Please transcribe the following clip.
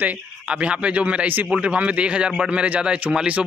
अब यहाँ पे जो मेरा इसी पोल्ट्री फार्म में 1000 बर्ड मेरे ज़्यादा है, 4400।